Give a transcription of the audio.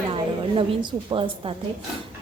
नारळ, नवीन सुपं असतात हे.